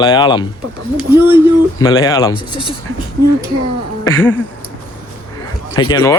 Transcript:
Malayalam. You Malayalam. You can. I can.